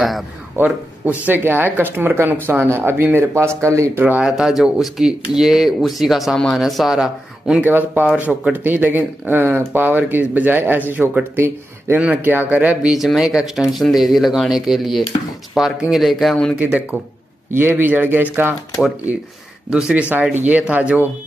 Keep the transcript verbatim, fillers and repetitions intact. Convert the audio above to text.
और उससे क्या है, कस्टमर का नुकसान है। अभी मेरे पास कल हीटर आया था जो उसकी ये उसी का सामान है सारा। उनके पास पावर सॉकेट थी, लेकिन पावर की बजाय ऐसी सॉकेट थी। लेकिन उन्होंने क्या करा, बीच में एक एक्सटेंशन दे दी लगाने के लिए, स्पार्किंग लेकर उनकी देखो ये भी जल गया इसका। और दूसरी साइड ये था जो।